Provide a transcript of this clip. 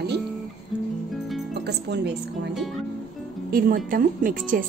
ఒక స్పూన్ వేసుకోవాలి. ఇది మొత్తం మిక్స్ చేసి.